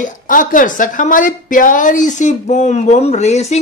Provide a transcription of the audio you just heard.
आकर्षक हमारे प्यारी सी बूम बूम racing.